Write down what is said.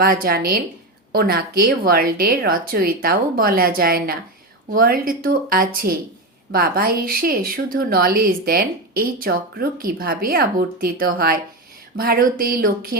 জানেন, ওনাকে ওয়ার্ল্ডের রচয়িতাও বলা যায় না। ওয়ার্ল্ড তো আছেই, বাবা এসে শুধু নলেজ দেন এই চক্র কিভাবে আবর্তিত হয়। ভারতে লক্ষ্মী।